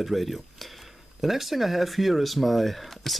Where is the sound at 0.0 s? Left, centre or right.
Centre.